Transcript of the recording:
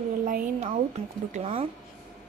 Line out கொடுக்கலாம்.